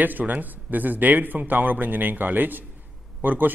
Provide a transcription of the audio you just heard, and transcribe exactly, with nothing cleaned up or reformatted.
Students, this is David from Thamarakulam Engineering College. ஒரு question.